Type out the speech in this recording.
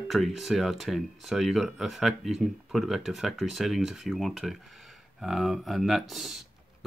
Factory CR10. So you've got a fact, you can put it back to factory settings if you want to, and that's